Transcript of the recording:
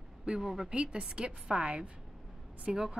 We will repeat the skip 5 single